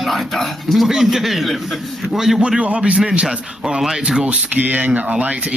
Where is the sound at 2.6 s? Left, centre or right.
Right.